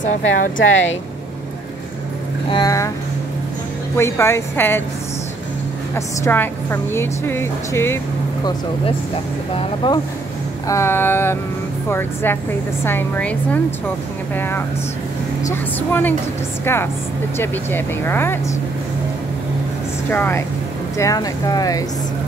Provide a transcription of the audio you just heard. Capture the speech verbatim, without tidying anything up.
Of our day. Uh, we both had a strike from YouTube. Of course, all this stuff's available um, for exactly the same reason, talking about just wanting to discuss the jibby jabby, right? Strike, and down it goes.